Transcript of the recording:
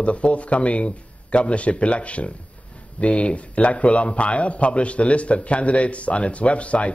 The forthcoming governorship election. The electoral umpire published the list of candidates on its website.